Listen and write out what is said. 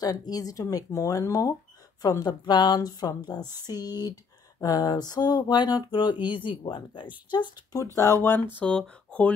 And easy to make more and more from the branch, from the seed. So why not grow easy one, guys? Just put that one, so whole.